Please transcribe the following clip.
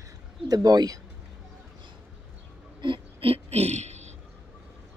The boy.